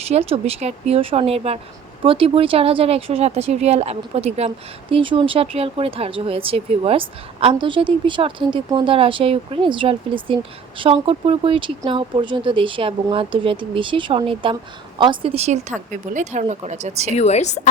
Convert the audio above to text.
Riyal, 24 carat pure স্বর্ণের বার প্রতি ভরি 4187 রিয়াল এবং প্রতি গ্রাম 359 রিয়াল করে ধার্য হয়েছে। ভিউয়ার্স, আন্তর্জাতিক বিশ্ব অর্থনৈতিক মন্দা, রাশিয়া, ইউক্রেন, ইসরায়েল, ফিলিস্তিন সংকট পুরোপুরি ঠিক না হওয়া পর্যন্ত দেশে এবং আন্তর্জাতিক বিশ্বে স্বর্ণের দাম অস্থিতিশীল থাকবে বলে ধারণা করা যাচ্ছে। ভিউয়ার্স।